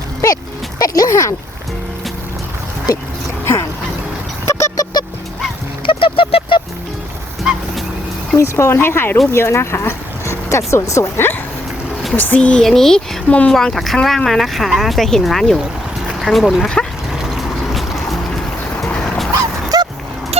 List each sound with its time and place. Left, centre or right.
0.8 s speech: left
3.4 s a sound: left
4.4 s vehicle: left
5.8 s a sound: left
8.4 s speech: left
12.1 s speech: left; by 13.0 s centre
13.2 s speech: centre
13.5 s speech: centre
17.1 s a sound: centre
18.9 s dog: centre
19.7 s dog: right